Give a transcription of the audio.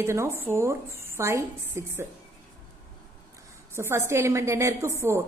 எழுதணும் 4 5 6. So first element என்ன இருக்கு? 4.